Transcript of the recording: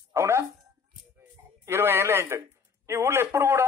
అవునా? 20 ఏళ్ళు అయింది. ఈ ఊర్లో ఎప్పుడు కూడా.